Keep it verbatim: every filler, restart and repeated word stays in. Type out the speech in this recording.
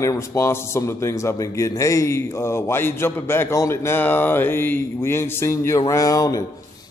In response to some of the things I've been getting, hey, uh, why you jumping back on it now? Hey, we ain't seen you around. And